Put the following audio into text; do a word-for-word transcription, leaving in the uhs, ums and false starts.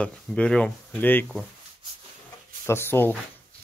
Так, берем лейку, тосол.